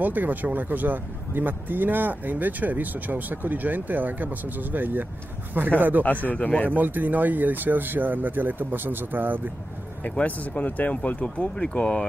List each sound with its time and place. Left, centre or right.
0.0 s speech: right
6.2 s a man's voice: left
6.7 s speech: right
10.1 s speech: left